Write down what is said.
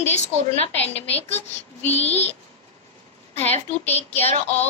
In this corona pandemic, we have to take care of.